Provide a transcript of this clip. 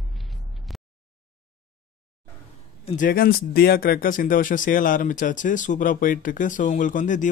ஜெகன்ஸ் தியா crackers இந்த வருஷம் sale ஆரம்பிச்சாச்சு. சூப்பராக போயிட்டுருக்கு. ஸோ உங்களுக்கு வந்து.